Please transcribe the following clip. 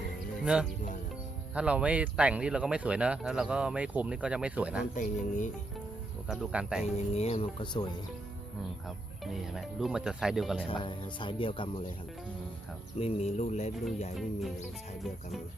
เนอะ สีมากเลย ถ้าเราไม่แต่งนี่เราก็ไม่สวยเนอะแล้วเราก็ไม่คุมนี่ก็จะไม่สวยนะ ต้องแต่งอย่างนี้ ดูครับดูการแต่ง แต่งอย่างนี้มันก็สวย อืมครับนี่เห็นไหมลูกมันจะไซส์เดียวกันเลย ใช่ ปะ ครับไซส์เดียวกันหมดเลยครับ อืมครับ ไม่มีลูกเล็กลูกใหญ่ไม่มีเลยไซส์เดียวกันหมดเลย